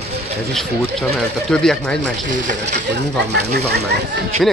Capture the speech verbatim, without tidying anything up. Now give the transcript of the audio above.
Ez is furcsa, mert a többiek már egymást nézegetik, hogy mi van már, mi van már. Mindenki.